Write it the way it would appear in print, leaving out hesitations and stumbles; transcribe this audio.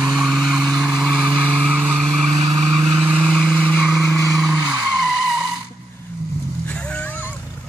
(no speech)